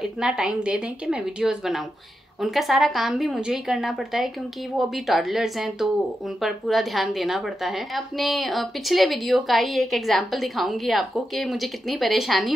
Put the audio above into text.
इतना टाइम दे दें कि मैं वीडियोस बनाऊं। उनका सारा काम भी मुझे ही करना पड़ता है क्योंकि वो अभी टॉडलर्स हैं तो उन पर पूरा ध्यान देना पड़ता है। मैं अपने पिछले वीडियो का ही एक एग्जाम्पल दिखाऊंगी आपको कि मुझे कितनी परेशानी।